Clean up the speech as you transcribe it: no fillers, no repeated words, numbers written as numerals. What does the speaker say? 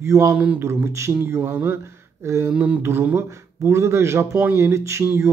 Yuan'ın durumu, Çin Yuan'ının durumu. Burada da Japon yeni Çin